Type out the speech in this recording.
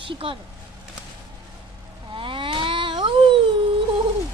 শিকড়। হ্যাঁ।